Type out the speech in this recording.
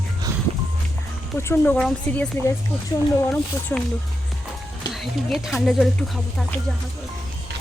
প্রচণ্ড গরম, seriously guys, প্রচণ্ড গরম, প্রচণ্ড। একটু গিয়ে ঠান্ডা জল একটু খাবো, তারপর যা হবে।